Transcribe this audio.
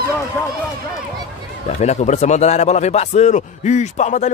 Já vem na cobrança, manda na área, a bola vem passando. Espalma dali.